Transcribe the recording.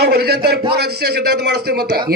ಹುಲಿಜಂತಾರ phone ಹಚ್ಚಿಸಿ ಸಿದ್ಧಾಂತ ಮಾಡಿಸ್ತೀವಿ ಮತ್ತ.